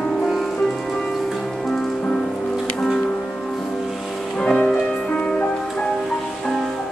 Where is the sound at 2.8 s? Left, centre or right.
Centre.